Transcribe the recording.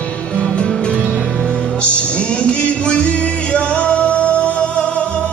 成绩飞扬。